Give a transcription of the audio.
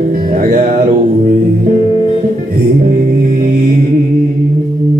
I got over it.